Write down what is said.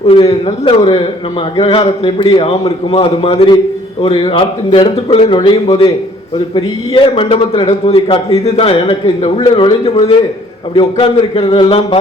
ஒரு நல்ல ஒரு நம்ம அக்ரஹாரத்தில் எப்படி ஆம் இருக்குமோ அது மாதிரி ஒரு இந்த இடத்துக்குள்ளே நுழையும் போதே ஒரு பெரிய மண்டபத்தில் நடத்துவதை காட்டி இதுதான் எனக்கு இந்த உள்ள நுழைஞ்ச பொழுது அப்படி உட்கார்ந்து இருக்கிறதெல்லாம்.